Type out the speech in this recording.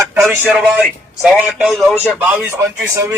2800 रुपये, 28.25 जाऊ 22, 25, 26.